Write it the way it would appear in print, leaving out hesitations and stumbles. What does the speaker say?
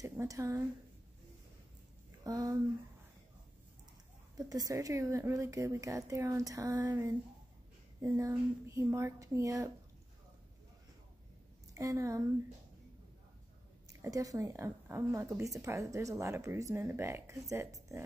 Took my time. But the surgery went really good. We got there on time, and then he marked me up. And I'm not gonna be surprised if there's a lot of bruising in the back, because that's